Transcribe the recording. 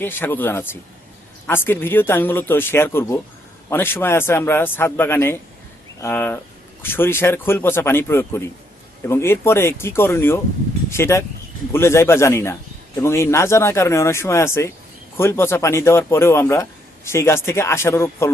স্বাগত জানাচ্ছি। আজকের ভিডিওতে আমি মূলত শেয়ার করব, অনেক সময় আছে আমরা ছাদ বাগানে সরিষার খোল পচা পানি প্রয়োগ করি এবং এরপরে কি করণীয় সেটা ভুলে যাই বা জানি না, এবং এই না জানার কারণে অনেক সময় আছে খোল পচা পানি দেওয়ার পরেও আমরা সেই গাছ থেকে আশানুরূপ ফল।